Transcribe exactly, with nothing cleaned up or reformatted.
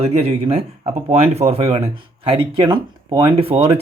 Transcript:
പകുതിയാണ് ചോദിക്കുന്നത്. അപ്പോൾ point four five ആണ്. ഹരിക്കണം പോയിൻറ്റ് ഫോർ.